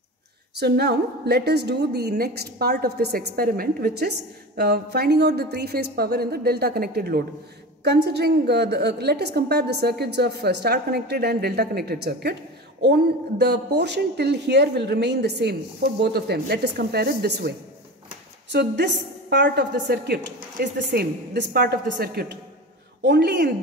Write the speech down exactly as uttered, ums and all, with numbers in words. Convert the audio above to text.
So now let us do the next part of this experiment, which is uh, finding out the three-phase power in the delta connected load. Considering uh, the, uh, let us compare the circuits of uh, star connected and delta connected circuit. On the portion till here will remain the same for both of them. Let us compare it this way. So this part of the circuit is the same, this part of the circuit. Only in